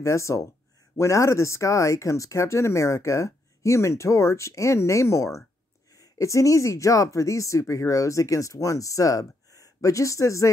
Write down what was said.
Vessel, when out of the sky comes Captain America, Human Torch, and Namor. It's an easy job for these superheroes against one sub, but just as they